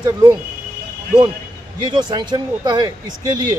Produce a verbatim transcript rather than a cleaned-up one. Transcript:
Loan loan ये जो sanction होता है, इसके लिए।